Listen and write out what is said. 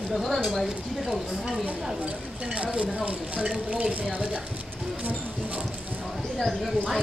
တော့ဆောင်းတယ်မှာကြီးတစ်ထုပ်2400 ဘက်ကို2400 ဆက်လုံးတစ်လုံးကို1000ပဲကြ။အဲ့ဒါဒီဘက်ကို။